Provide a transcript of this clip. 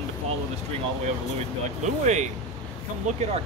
To follow the string all the way over to Louie and be like, Louie, come look at our